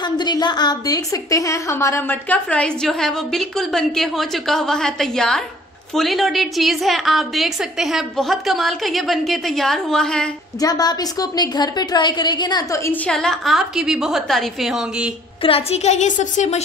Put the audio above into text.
अल्हम्दुलिल्लाह आप देख सकते हैं हमारा मटका फ्राइज जो है वो बिल्कुल बनके हो चुका हुआ है तैयार। फुली लोडेड चीज है, आप देख सकते हैं बहुत कमाल का ये बनके तैयार हुआ है। जब आप इसको अपने घर पे ट्राई करेंगे ना तो इंशाल्लाह आपकी भी बहुत तारीफें होंगी। कराची का ये सबसे।